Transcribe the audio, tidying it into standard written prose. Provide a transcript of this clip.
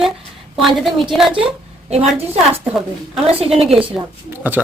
পঞ্চায়েতে মিটিং আছে, এমার্জেন্সি আসতে হবে, আমরা সেই জন্য গিয়েছিলাম। আচ্ছা।